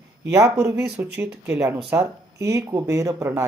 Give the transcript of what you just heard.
यापूर्वी सूचित केल्यानुसार ई कुबेर प्रणाली.